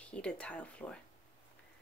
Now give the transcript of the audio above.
Heated tile floor.